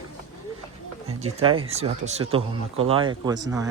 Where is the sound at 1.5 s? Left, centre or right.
Centre.